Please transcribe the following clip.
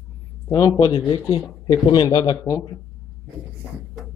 Então pode ver que recomendada a compra.